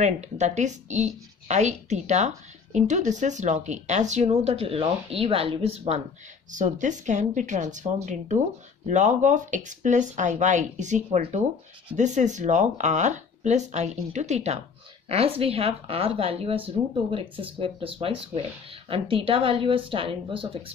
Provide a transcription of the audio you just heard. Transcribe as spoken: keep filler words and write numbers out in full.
That is E I theta into this is log e. As you know that log e value is one. So this can be transformed into log of x plus iy is equal to this is log r plus I into theta. As we have r value as root over x square plus y square and theta value as tan inverse of x.